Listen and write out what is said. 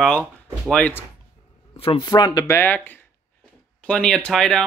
Lights from front to back. Plenty of tie down.